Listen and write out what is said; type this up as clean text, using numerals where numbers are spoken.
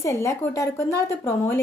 എല്ലാ കൂട്ടുകാർക്കും നാളത്തെ പ്രൊമോയിലേക്ക്.